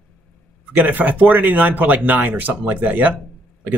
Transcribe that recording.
Forget it, 489.9 or something like that, yeah? Like